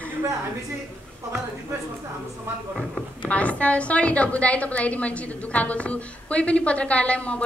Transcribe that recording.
कृपया हामी चाहिँ तपाईँलाई रिक्वेस्ट गर्छ, हाम्रो सम्मान गरिदिनु। हस्, सरी डब्बु दाई, तपाईँलाई यदि मैले चित्त दुखाएको छु, कोही पनि पत्रकारलाई म।